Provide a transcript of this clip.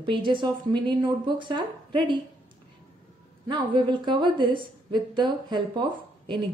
Pages of mini notebooks are ready. Now we will cover this with the help of any.